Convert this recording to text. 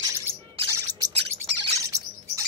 (no speech)